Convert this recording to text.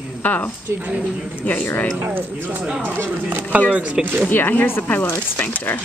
Oh. Yeah, you're right. Pyloric sphincter. Yeah, here's the pyloric sphincter.